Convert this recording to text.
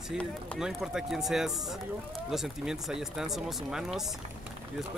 Sí, no importa quién seas, los sentimientos ahí están, somos humanos y después.